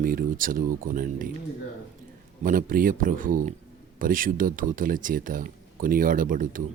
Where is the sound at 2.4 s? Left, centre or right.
Right.